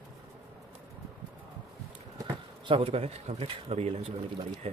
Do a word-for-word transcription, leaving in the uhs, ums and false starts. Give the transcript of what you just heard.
साफ हो चुका है कंप्लीट। अभी ये लेंस लगाने की बारी है।